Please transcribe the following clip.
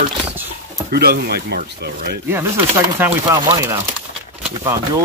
Who doesn't like marks, though, right? Yeah, and this is the second time we found money now. We found jewelry.